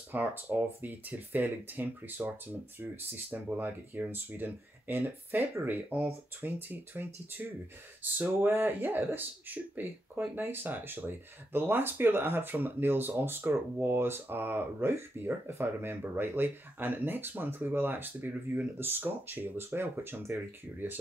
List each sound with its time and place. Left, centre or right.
0.1 s speech: right
4.9 s speech: right
5.7 s speech: right